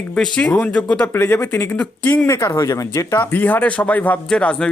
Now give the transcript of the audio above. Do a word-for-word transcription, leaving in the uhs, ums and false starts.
বেশি গ্রহণযোগ্যতা পেয়ে যাবে, তিনি কিন্তু কিং মেকার হয়ে যাবেন, যেটা বিহারে সবাই ভাবছে রাজনৈতিক।